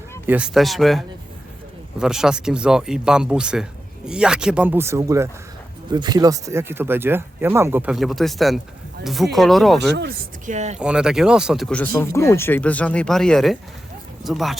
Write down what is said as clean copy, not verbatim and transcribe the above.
Jesteśmy w warszawskim zoo i bambusy. Jakie bambusy w ogóle? Hilos, jaki to będzie? Ja mam go pewnie, bo to jest ten dwukolorowy. Szorstkie. One takie rosną, tylko że są w gruncie i bez żadnej bariery. Zobacz.